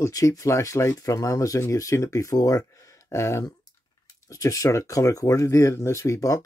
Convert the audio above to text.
Cheap flashlight from Amazon, you've seen it before. It's just sort of color coordinated in this wee box.